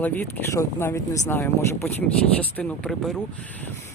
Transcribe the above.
Вітки, що навіть не знаю, може, потім ще частину приберу.